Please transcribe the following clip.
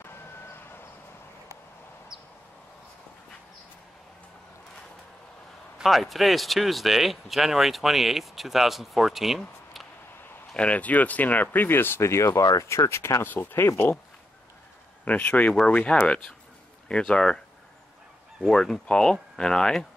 Hi, today is Tuesday, January 28th, 2014, and as you have seen in our previous video of our church council table, I'm going to show you where we have it. Here's our warden, Paul, and I.